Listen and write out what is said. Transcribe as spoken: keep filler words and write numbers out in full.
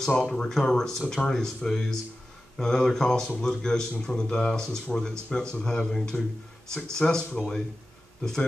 Sought to recover its attorney's fees and other costs of litigation from the diocese for the expense of having to successfully defend.